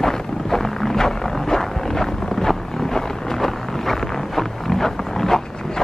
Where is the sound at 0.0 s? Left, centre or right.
Centre.